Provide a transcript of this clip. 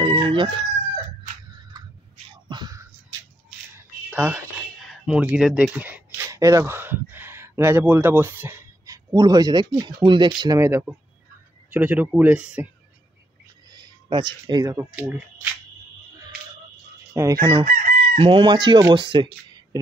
এই যাক, থাক, মুরগিদের দেখি। এই দেখো গাছে বলতা বসছে, কুল হয়েছে, দেখবি কুল দেখছিলাম। এই দেখো ছোটো ছোটো কুল এসছে গাছে, এই দেখো কুল। এখানেও মৌমাছিও বসছে।